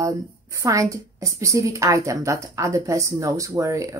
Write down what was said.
find a specific item that other person knows where